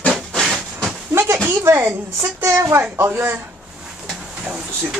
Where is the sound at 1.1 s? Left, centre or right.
Right.